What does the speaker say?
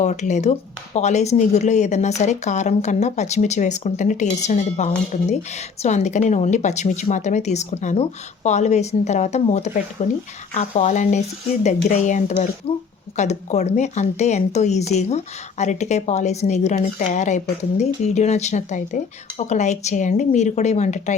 లేదు. పాలేసిన ఇగురులో ఏదన్నా సరే కారం కన్నా పచ్చిమిర్చి వేసుకుంటేనే టేస్ట్ అనేది బాగుంటుంది. సో అందుకని నేను ఓన్లీ పచ్చిమిర్చి మాత్రమే తీసుకున్నాను. పాలు వేసిన తర్వాత మూత పెట్టుకుని ఆ పాలు అనేసి దగ్గర అయ్యేంత వరకు కదుపుకోవడమే అంతే. ఎంతో ఈజీగా అరటికాయ పాలేసిన ఇగురు అనేది తయారైపోతుంది. వీడియో నచ్చినట్లయితే ఒక లైక్ చేయండి. మీరు కూడా ఈ వంట ట్రై.